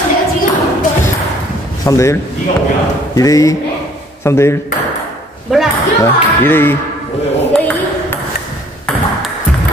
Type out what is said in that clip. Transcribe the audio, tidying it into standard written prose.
내가 지금 3대1? 2대2? 3대1? 몰라. 네, 2대2. 2대2.